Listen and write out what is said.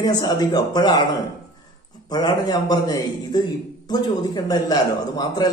സാധിക്കും? അപ്പോഴാണ് ഞാൻ പറഞ്ഞത്, ഇത് ഇപ്പൊ ചോദിക്കേണ്ടല്ലോ. അത് മാത്രമല്ല.